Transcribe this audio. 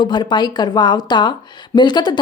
ભરપાઈ કરવા આવતા મિલકત.